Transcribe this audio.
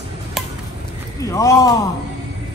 哎呀！